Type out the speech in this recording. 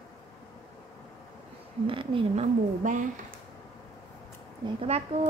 Mã này là mã mù 3. Đấy, các bác cứ.